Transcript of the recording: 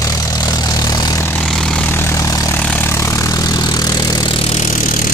(no speech)